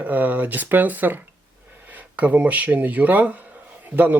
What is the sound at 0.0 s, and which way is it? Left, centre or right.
Speech, right.